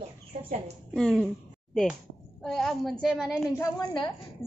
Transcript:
फिसा फिसानो। दे। आं मोनसे माने नोंथांमोननो।